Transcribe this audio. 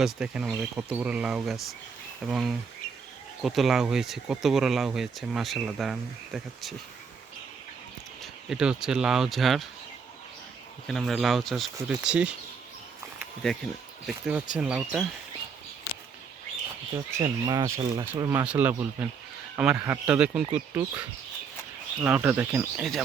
গাছ দেখেন আমাদের কত বড় লাউ গাছ এবং কত লাউ হয়েছে, কত বড় লাউ হয়েছে মাশাআল্লাহ। দাঁড়ান দেখাচ্ছি। এটা হচ্ছে লাউ ঝাড়, এখানে আমরা লাউ চাষ করেছি। দেখেন, দেখতে পাচ্ছেন লাউটা, দেখতে পাচ্ছেন? মাশাআল্লাহ, সবাই মাশাআল্লাহ বলবেন। আমার হাতটা দেখুন কতটুক, লাউটা দেখেন, এই যে।